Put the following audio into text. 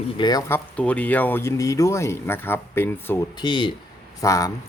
อีกแล้วครับ ตัวเดียวยินดีด้วยนะครับ เป็นสูตรที่ 3